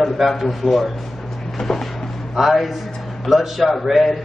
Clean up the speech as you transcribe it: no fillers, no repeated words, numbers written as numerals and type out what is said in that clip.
On the bathroom floor. Eyes bloodshot red.